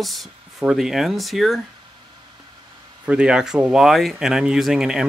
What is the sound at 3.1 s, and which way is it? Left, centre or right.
Speech, centre.